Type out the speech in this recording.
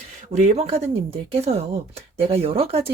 우리 1번 카드님들께서요. 내가 여러 가지